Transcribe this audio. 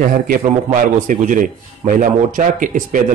शहर के प्रमुख मार्गों से गुजरे। महिला मोर्चा के इस पैदल।